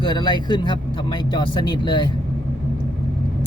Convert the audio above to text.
กิดอะไรขึ้นครับทำไมจอดสนิทเลย